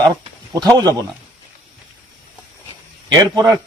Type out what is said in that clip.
আর কোথাও যাব না। এরপর আর।